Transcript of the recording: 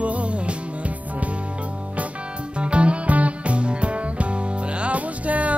Are my friend. When I was down.